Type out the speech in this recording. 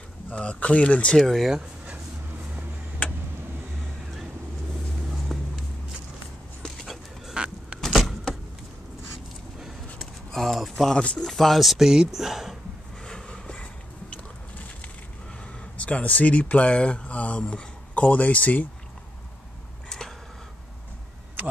Clean interior. Five speed. It's got a CD player, cold AC.